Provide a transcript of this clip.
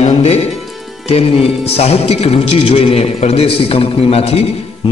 આનંદે તેમની સાહિત્યિક રુચિ જોઈને પરદેશી કંપનીમાંથી.